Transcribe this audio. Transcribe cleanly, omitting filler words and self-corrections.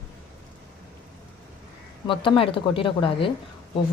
மொத்தமாக எடுத்து கொட்டிடக்கூடாது.